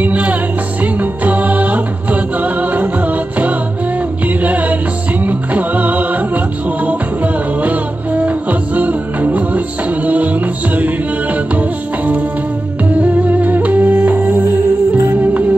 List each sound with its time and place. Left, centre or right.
0.0 s music: right